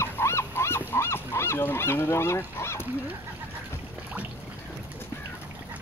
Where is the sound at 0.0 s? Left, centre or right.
Left.